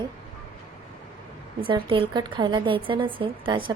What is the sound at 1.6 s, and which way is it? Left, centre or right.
A woman's voice, right.